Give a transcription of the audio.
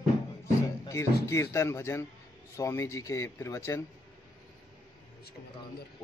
कीर्तन भजन, स्वामी जी के प्रवचन।